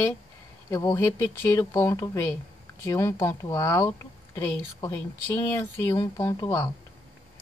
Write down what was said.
Eu vou repetir o ponto V de um ponto alto, três correntinhas e um ponto alto.